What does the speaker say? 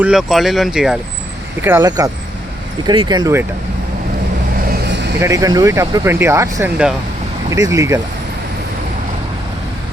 స్కూల్లో, కాలేజ్లో చేయాలి. ఇక్కడ అలా కాదు. ఇక్కడ you can do it. ఇక్కడ you can do it up to 20 hours and it is legal.